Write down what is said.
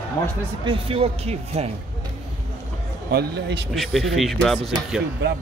Mostra esse perfil aqui, velho. Olha a Os perfis brabos aqui, ó.